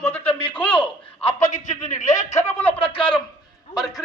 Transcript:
మొదట మీకు అప్పగించింది లేఖనముల ప్రకారం మరి.